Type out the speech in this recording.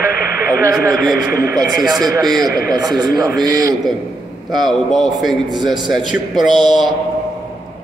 Alguns modelos como 470, 490, tá? O Baofeng 17 Pro.